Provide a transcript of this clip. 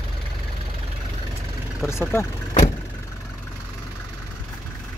Красота.